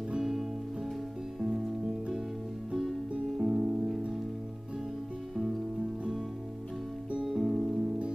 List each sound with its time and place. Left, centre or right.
0.2 s music: centre
3.3 s music: right
5.3 s music: centre
7.2 s music: centre